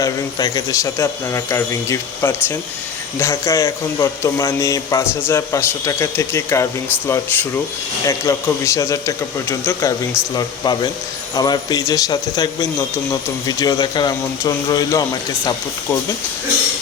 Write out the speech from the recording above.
Carving প্যাকেজের সাথে আপনারা কার্ভিং গিফট পাচ্ছেন। ঢাকায় এখন বর্তমানে ৫,৫০০ টাকা থেকে কার্ভিং স্লট শুরু, ১,২০,০০০ টাকা পর্যন্ত কার্ভিং স্লট পাবেন। আমার পেজের সাথে থাকবেন, নতুন নতুন ভিডিও দেখার আমন্ত্রণ রইল, আমাকে সাপোর্ট করবেন।